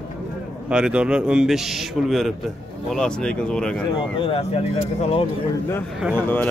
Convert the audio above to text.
Xaridorlar 15 pul beribdi. Bolasi lekin zo'r ekan. Rossiyaliklarga salom qo'yinglar. Bo'ldi mana.